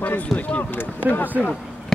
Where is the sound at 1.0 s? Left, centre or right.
Right.